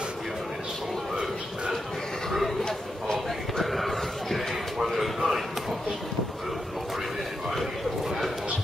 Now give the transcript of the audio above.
We have installed boat and the crew of the Red Arrow J109 yacht, owned and operated by the Royal Air Force.